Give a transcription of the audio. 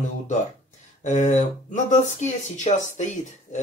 удар. На доске сейчас стоит